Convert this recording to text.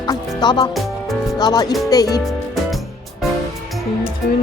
아, 놔봐. 놔봐. 입 대 입. 조용히.